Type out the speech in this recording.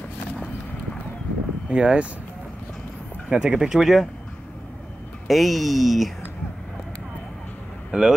Hey guys, can I take a picture with you? Hey. Hello.